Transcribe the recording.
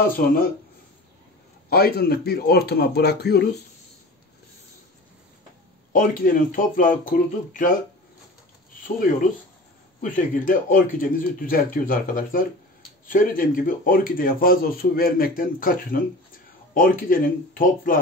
Daha sonra aydınlık bir ortama bırakıyoruz. Orkidenin toprağı kurudukça suluyoruz. Bu şekilde orkidemizi düzeltiyoruz arkadaşlar. Söylediğim gibi orkideye fazla su vermekten kaçının. Orkidenin toprağı